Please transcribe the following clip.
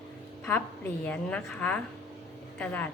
พับเหรียญนะคะ กระดาษ